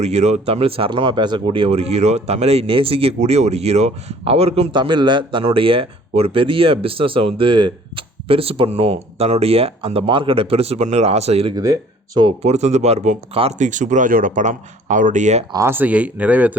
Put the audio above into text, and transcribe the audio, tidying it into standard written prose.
Hero, Tamil சரளமாக பேசக்கூடிய ஒரு ஹீரோ, தமிழை நேசிக்கக்கூடிய ஒரு ஹீரோ. அவருக்கும் தமிழில் தன்னுடைய ஒரு பெரிய பிஸ்னஸை வந்து பெருசு பண்ணணும், தன்னுடைய அந்த மார்க்கெட்டை பெருசு பண்ணுற ஆசை இருக்குது. ஸோ பொறுத்து வந்து பார்ப்போம். கார்த்திக் சுப்புராஜோட படம் அவருடைய ஆசையை நிறைவேற்ற.